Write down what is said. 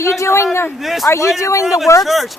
Are you doing the works?